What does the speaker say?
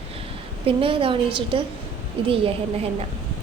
പിന്നെ ഇതാ എണീച്ചിട്ട് ഇത് ചെയ്യുക, ഹെന്ന.